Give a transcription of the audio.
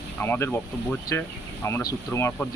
আমাদের বক্তব্য হচ্ছে, আমরা সূত্র মারফত।